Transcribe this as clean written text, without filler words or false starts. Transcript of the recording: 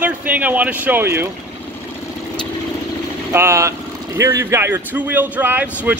Another thing I want to show you, here you've got your two-wheel drive switch.